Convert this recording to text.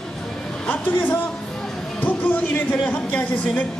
앞쪽에서 토크 이벤트를 함께 하실 수 있는.